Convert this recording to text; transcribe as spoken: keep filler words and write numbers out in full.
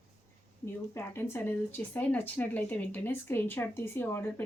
New patterns అనేది వచ్చేస్తాయి. నచ్చినట్లయితే వెంటనే స్క్రీన్ షాట్ తీసి ఆర్డర్.